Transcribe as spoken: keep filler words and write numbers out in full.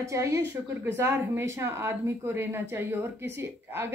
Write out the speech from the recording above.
चाहिए। शुक्रगुजार हमेशा आदमी को रहना चाहिए और किसी अगर।